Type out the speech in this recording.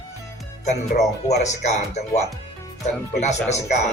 ท่านรองผู้ว่าราชการจังหวัด ท่านหัวหน้าส่วนราชการ